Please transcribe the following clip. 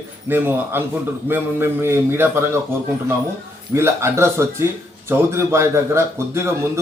మేము మీడియా పరంగా కోరుకుంటున్నాము. వీళ్ళ అడ్రస్ వచ్చి చౌదరి బాయ్ దగ్గర కొద్దిగా ముందు.